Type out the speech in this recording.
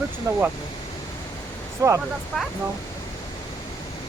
Czy na ładny? Słaby. Wodospad? No.